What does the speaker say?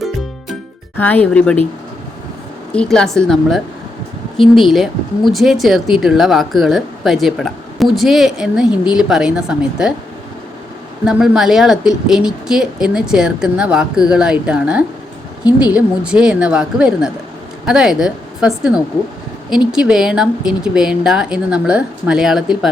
Hi everybody, ഈ ക്ലാസ്സിൽ നമ്മൾ ഹിന്ദിയിലെ മുझे ചേർത്തിട്ടുള്ള വാക്കുകൾ പരിചയപ്പെടാം. മുझे എന്ന് ഹിന്ദിയിൽ പറയുന്ന സമയത്ത് നമ്മൾ മലയാളത്തിൽ എനിക്ക് എന്ന് ചേർക്കുന്ന വാക്കുകളായിട്ടാണ് ഹിന്ദിയിൽ മുझे എന്ന വാക്ക് വരുന്നത്. അതായത് ഫസ്റ്റ് നോക്കൂ, എനിക്ക് വേണം, എനിക്ക് വേണ്ട എന്ന് നമ്മൾ മലയാളത്തിൽ.